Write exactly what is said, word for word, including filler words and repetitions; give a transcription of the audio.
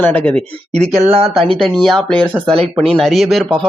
நடக்குது. இதுக்கெல்லாம் தனித்தனியாக பிளேயர்ஸை செலக்ட் பண்ணி நிறைய பேர் பர்ஃபார்ம்.